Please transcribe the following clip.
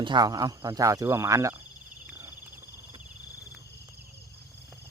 เช้า เอาตอนเช้าถือว่าหมานแล้ว